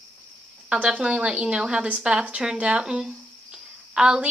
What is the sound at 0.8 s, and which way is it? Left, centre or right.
A woman's voice, right.